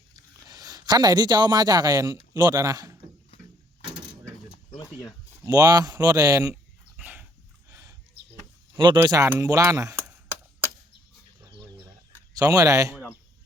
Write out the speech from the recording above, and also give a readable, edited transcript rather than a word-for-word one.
คันไหนที่จะเอามาจากไอ้รถอะนะ รถมันตีนะ บัวรถเอ็นรถโดยสารโบราณนะสองหน่วยใด ดำ.